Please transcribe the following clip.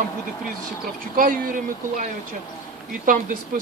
Буде прізвище Кравчука Юрія Миколайовича, і там, де список.